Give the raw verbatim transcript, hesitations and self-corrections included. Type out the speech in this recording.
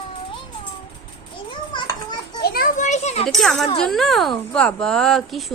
এটা কি আমার জন্য? বাবা, কি।